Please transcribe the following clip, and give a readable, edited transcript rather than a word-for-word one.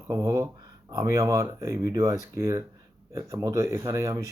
সক্ষম হব। আমি আমার এই ভিডিও আজকের মতো এখানেই আমি।